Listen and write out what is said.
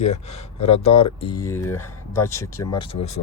Радар і датчики мертвих зон.